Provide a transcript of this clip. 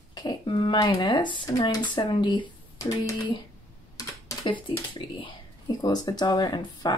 Okay, minus 973.53 equals $1.05.